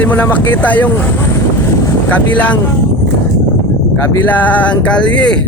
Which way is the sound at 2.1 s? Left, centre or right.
Left.